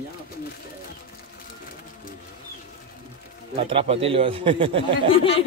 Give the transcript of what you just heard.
Atrás para ti le va a hacer.